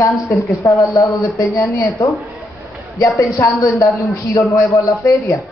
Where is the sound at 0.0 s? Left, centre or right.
Left.